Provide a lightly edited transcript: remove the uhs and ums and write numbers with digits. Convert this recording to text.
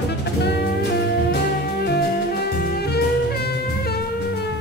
(no speech)